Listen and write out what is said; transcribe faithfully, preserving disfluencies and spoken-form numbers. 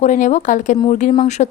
করে নেব। কালকের মুরগির মাংস।